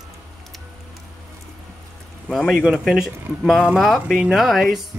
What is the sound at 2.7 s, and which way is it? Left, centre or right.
Speech, centre.